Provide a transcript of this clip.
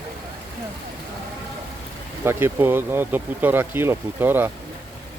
Takie no, do 1,5 kilo, półtora.